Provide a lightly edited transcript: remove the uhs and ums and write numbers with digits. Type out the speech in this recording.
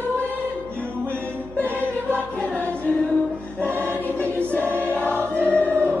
You win, baby, what can I do? Anything you say, I'll do.